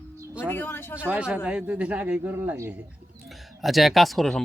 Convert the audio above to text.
ওইদিকে মনে হয় সকালে 6-7 এই 2 দিন আগেই করে লাগে। আচ্ছা, এক কাজ করো।